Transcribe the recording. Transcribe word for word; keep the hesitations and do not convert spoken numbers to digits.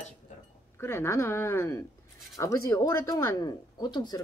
싶더라고. 그래, 나는 아버지 오랫동안 고통스럽게.